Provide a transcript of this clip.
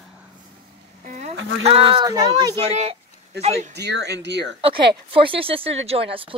I forget what it's called. Now I get it. It's like deer and deer. Okay, force your sister to join us, please.